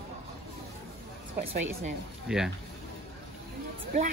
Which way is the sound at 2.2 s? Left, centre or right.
Centre.